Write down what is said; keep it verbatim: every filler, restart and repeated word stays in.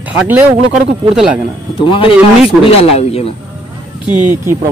থাকলে ওগুলো কারো করতে লাগে না। তোমার কাছে এমনি সুবিধা লাগছে না। কি কি?